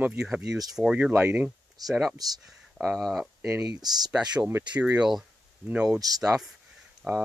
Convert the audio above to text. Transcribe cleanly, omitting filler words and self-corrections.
Of you have used for your lighting setups, any special material node stuff.